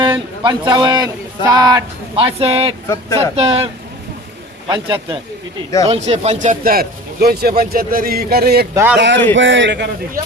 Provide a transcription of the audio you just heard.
55, 60, 65, 70, 75, 275, 275. ही करे एक 10 रुपये.